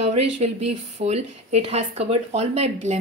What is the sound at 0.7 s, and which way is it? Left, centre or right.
Speech, right.